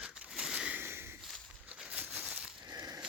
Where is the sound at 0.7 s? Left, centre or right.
Right.